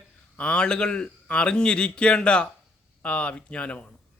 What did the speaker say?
ആളുകൾ അറിഞ്ഞിരിക്കേണ്ട വിജ്ഞാനമാണ്.